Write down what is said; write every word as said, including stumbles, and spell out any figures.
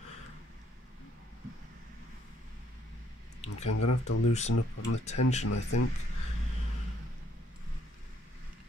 Okay, I'm gonna have to loosen up on the tension, I think.